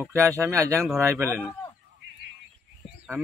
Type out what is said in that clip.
ମୁଖ୍ୟ ଆସାମୀ ଆଜି ଯାଏଁ ଧରା ହେଇପାରିଲେନି।